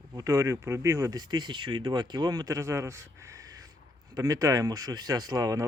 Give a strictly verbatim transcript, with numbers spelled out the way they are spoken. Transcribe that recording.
Повторюю, пробігла десь тисячу і два кілометри зараз. Пам'ятаємо, що вся слава.